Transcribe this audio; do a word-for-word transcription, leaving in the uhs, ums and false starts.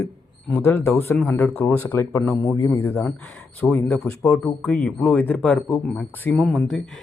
முதல் thousand hundred க்ரோர்ஸை collect பண்ண மூவியும் இதுதான். ஸோ இந்த புஷ்பா டூக்கு இவ்வளோ எதிர்பார்ப்பு மேக்ஸிமம் வந்து.